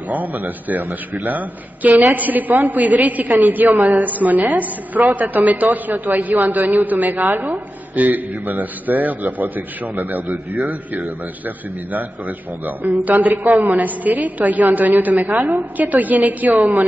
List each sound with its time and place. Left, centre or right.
0.1 s a man's voice: right